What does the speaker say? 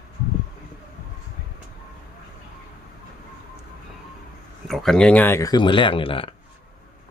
ออกกันง่ายๆก็คือมือแรกนี่แหละ